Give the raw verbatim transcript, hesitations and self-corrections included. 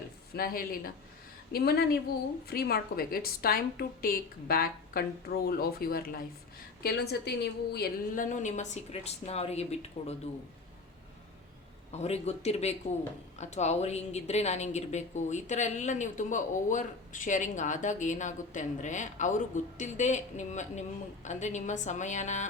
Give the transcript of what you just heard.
ನಾ ಹೇಳಿಲ್ಲ, ನಿಮ್ಮನ್ನು ನೀವು ಫ್ರೀ ಮಾಡ್ಕೋಬೇಕು. It's time to take back control of your life. ಕೆಲವೊಂದು ಸತಿ ನೀವು ಎಲ್ಲನೂ ನಿಮ್ಮ ಸೀಕ್ರೆಟ್ಸ್ನ ಅವರಿಗೆ ಬಿಟ್ಕೊಡೋದು, ಅವ್ರಿಗೆ ಗೊತ್ತಿರಬೇಕು ಅಥವಾ ಅವ್ರು ಹಿಂಗಿದ್ರೆ ನಾನು ಹಿಂಗಿರಬೇಕು, ಈ ಥರ ಎಲ್ಲ ನೀವು ತುಂಬ ಓವರ್ ಶೇರಿಂಗ್ ಆದಾಗ ಏನಾಗುತ್ತೆ ಅಂದರೆ, ಅವರು ಗೊತ್ತಿಲ್ಲದೆ ನಿಮ್ಮ ನಿಮ್ಮ ಅಂದರೆ ನಿಮ್ಮ ಸಮಯನ.